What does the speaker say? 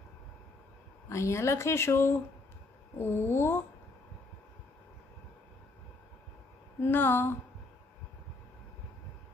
અહીંયા લખીશું ઉ ન.